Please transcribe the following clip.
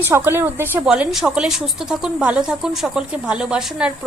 সকলের উদ্দেশ্যে বলেন, সকলে সুস্থ থাকুন, ভালো থাকুন, সকলকে ভালোবাসুন আর।